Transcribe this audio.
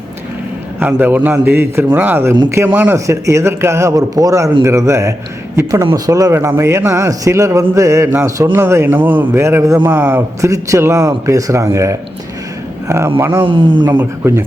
அந்த 1ஆம் தேதி திரும்புகிறோம். அது முக்கியமான எதற்காக அவர் போகிறாருங்கிறத இப்போ நம்ம சொல்ல வேணாமே. ஏன்னா சிலர் வந்து நான் சொன்னதை என்னமோ வேறு விதமாக திருச்செல்லாம் பேசுகிறாங்க. மனம் நமக்கு கொஞ்சம்.